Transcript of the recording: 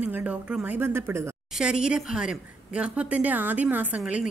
നിങ്ങൾ ഡോക്ടറുമായി ബന്ധപ്പെടുക. ശരീരഭാരം. ഗർഭത്തിന്റെ ആദ്യ മാസങ്ങളിൽ.